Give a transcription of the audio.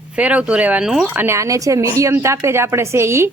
ફેરવતું રહેવાનું અને આને છે મીડિયમ તાપે જ આપણે છે એ.